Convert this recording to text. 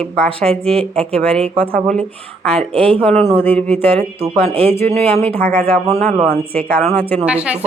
বাসায় যেয়ে একেবারেই কথা বলি। আর এই হলো নদীর ভিতরে তুফান। এই জন্যই আমি ঢাকা যাব না লঞ্চে, কারণ হচ্ছে নদীর।